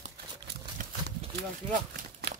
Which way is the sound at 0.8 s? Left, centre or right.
Right.